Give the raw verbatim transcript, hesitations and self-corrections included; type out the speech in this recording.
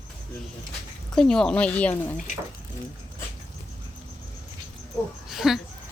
คือหยวกหน่อยเดียวหนึ่งอันนี้ อืม